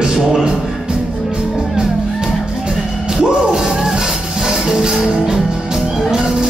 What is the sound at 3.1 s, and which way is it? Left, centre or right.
Music, centre.